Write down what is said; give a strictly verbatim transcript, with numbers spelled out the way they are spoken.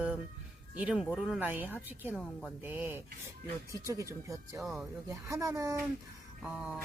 이름 모르는 아이 합식해 놓은 건데 요 뒤쪽이 좀 비었죠. 여기 하나는 어.